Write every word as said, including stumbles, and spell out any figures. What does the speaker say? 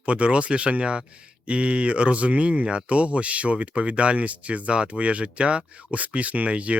Подорослішання і розуміння того, що відповідальність за твоє життя, успішне й.